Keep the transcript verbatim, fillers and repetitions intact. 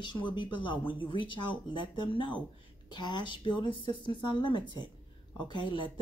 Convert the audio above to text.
Will be below. When you reach out, let them know Cash Building Systems Unlimited. Okay, let them.